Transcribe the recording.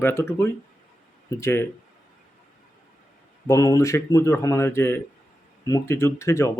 এতটুকুই যে বঙ্গবন্ধু শেখ মুজিবুর রহমানের যে মুক্তিযুদ্ধে যে।